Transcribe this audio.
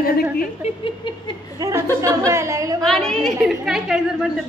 नक्की. घराचं काम व्हायला लागलं. आणि काय काय जर म्हणतात.